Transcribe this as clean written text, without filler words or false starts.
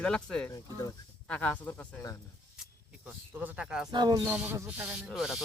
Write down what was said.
খিদা লাগছে? হ্যাঁ, খিদে লাগছে। টাকা আছে তোর কাছে? না না। কি কস, তোর কাছে টাকা আছে? না বন্ধু, আমার কাছে টাকা নেই। ও বেটা।